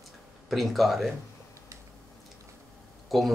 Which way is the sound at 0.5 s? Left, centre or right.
Centre.